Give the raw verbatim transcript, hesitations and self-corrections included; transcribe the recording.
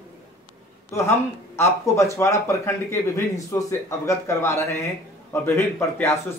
तो हम आपको बछवाड़ा प्रखंड के विभिन्न हिस्सों से अवगत करवा रहे हैं और विभिन्न प्रत्याशियों।